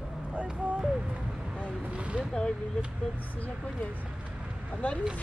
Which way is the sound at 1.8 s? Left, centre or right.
Right.